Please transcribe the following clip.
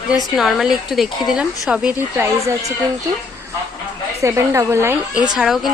Just normally একটু দেখিয়ে দিলাম, সবেরই প্রাইস আছে কিন্তু 799। এছাড়াও কিন্তু।